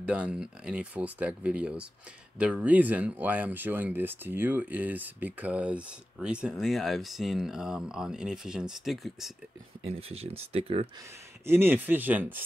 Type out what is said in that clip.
Done any full stack videos. The reason why I'm showing this to you is because recently I've seen on Inefficient